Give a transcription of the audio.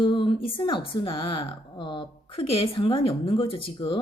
있으나 없으나 크게 상관이 없는 거죠, 지금.